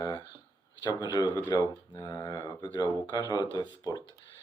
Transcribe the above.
Chciałbym, żeby wygrał Łukasz, ale to jest sport.